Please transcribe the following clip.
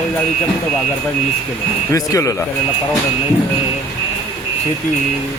जाळीच्या पुढं बाजार पाहिजे 20 किलो. 20 किलोला. शेतकऱ्याला परवडत नाही, तर शेती.